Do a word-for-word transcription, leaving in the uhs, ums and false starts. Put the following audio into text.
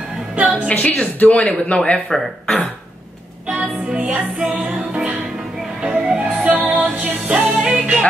And she's just doing it with no effort. So won't you take it?